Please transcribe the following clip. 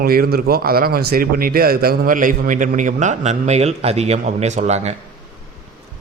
உங்களுக்கு இருந்திருக்கும். அதெல்லாம் கொஞ்சம் சரி பண்ணிவிட்டு அதுக்கு தகுந்த மாதிரி லைஃப்பை மெயின்டைன் பண்ணிங்க அப்படின்னா நன்மைகள் அதிகம் அப்படின்னே சொல்லாங்க.